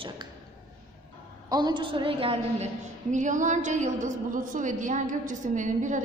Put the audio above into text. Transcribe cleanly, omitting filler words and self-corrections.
10. Soruya geldiğimde milyonlarca yıldız, bulutu ve diğer gök cisimlerinin bir araya